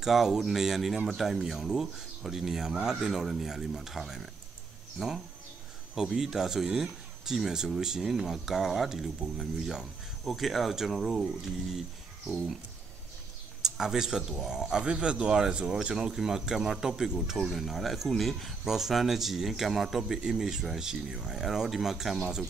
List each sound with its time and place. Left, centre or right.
0.0 s speech: centre
13.6 s speech: centre